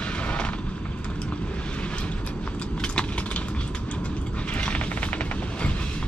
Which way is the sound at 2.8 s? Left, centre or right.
Left.